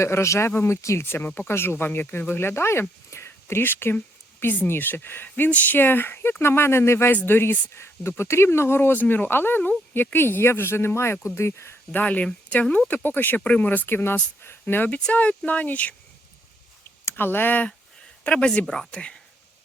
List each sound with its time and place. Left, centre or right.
0.0 s speech: left
3.1 s whispering: left
4.4 s speech: left
11.9 s speech: left
14.7 s speech: left
17.1 s speech: left; by 19.2 s centre